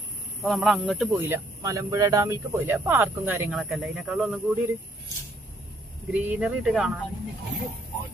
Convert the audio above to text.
അപ്പൊ നമ്മൾ അങ്ങോട്ട് പോയില്ല, മലമ്പുഴ ഡാമിലേക്ക് പോയില്ല. പാർക്കും കാര്യങ്ങളൊക്കെ അല്ലേ, അതിനേക്കാളും ഒന്നും കൂടി ഒരു ഗ്രീനറി ഇട്ട് കാണാൻ.